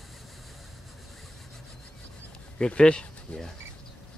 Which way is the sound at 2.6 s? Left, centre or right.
Centre.